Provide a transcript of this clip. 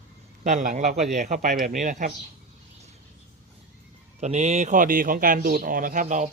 ด้านหลังเราก็แหย่เข้าไปแบบนี้นะครับ ตัวนี้ข้อดีของการดูดออกนะครับ เรา